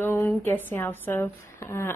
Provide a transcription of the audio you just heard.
कैसे हैं आप सब?